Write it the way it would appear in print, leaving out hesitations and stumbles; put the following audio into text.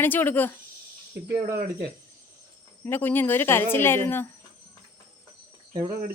കാണിച്ചു കൊടുക്കൂ. ഇപ്പൊ എവിടെ കടിച്ചേ? എന്റെ കുഞ്ഞെന്തോ ഒരു കരച്ചില്ലായിരുന്നു. എവിടെ?